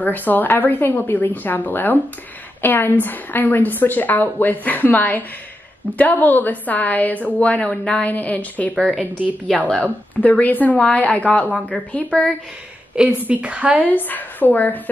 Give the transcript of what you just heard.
Everything will be linked down below. And I'm going to switch it out with my double the size 109-inch paper in deep yellow. The reason why I got longer paper is because for